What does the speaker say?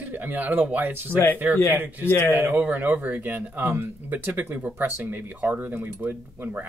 I mean, I don't know why it's just like therapeutic to just do that over and over again. But typically we're pressing maybe harder than we would when we're